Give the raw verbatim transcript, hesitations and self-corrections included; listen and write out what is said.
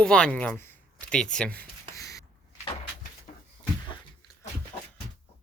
Лікування птиці.